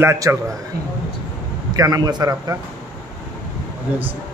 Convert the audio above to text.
इलाज चल रहा है। क्या नाम हुआ सर आपका? अजय सिंह।